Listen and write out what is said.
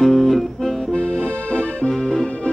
(no speech)